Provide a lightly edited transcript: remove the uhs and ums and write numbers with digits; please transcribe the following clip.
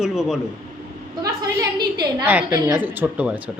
বলবো বলো? তোমার শরীরে এমনি তেল, আর একটা নিয়ে আসি, ছোট্ট করে ছোট।